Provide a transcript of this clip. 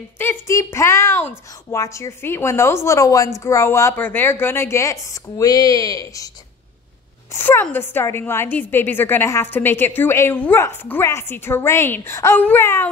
50 pounds. Watch your feet when those little ones grow up or they're gonna get squished. From the starting line, these babies are gonna have to make it through a rough, grassy terrain, around.